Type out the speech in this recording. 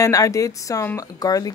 And I did some garlic